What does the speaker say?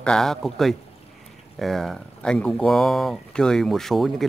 Cá có cây. Anh cũng có chơi một số những cái.